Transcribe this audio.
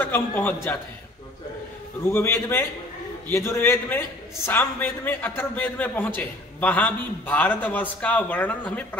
तक हम पहुंच जाते हैं। ऋग्वेद में, यजुर्वेद में, सामवेद में, अथर्ववेद में पहुंचे, वहां भी भारतवर्ष का वर्णन हमें।